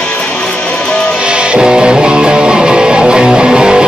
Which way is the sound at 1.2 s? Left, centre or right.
Right.